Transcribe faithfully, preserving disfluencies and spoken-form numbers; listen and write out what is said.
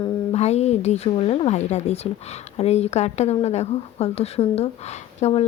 ভাই দিয়েছে বললে না, ভাইরা দিয়েছিলো। আর এই কার্ডটা তোমরা দেখো কত সুন্দর, কেমন।